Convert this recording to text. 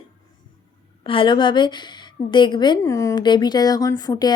ভালোভাবে দেখবেন গ্রেভিটা যখন ফুটে।